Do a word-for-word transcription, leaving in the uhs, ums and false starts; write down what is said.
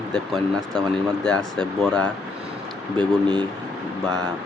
দেখুন, নাস্তা পানির মধ্যে আছে বড়া, বেগুনি বা।